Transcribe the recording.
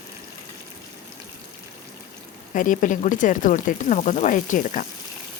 കരിവേപ്പിലയും കൂടി ചേർത്ത് കൊടുത്തിട്ട് നമുക്കൊന്ന് വഴറ്റിയെടുക്കാം.